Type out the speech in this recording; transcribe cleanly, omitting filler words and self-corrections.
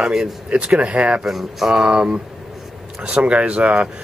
I mean, it's going to happen. Some guys